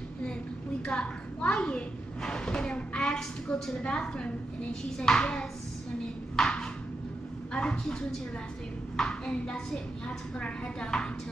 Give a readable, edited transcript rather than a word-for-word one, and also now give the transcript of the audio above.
And then we got quiet, and then I asked to go to the bathroom, and then she said yes, and then other kids went to the bathroom, and that's it. We had to put our head down until.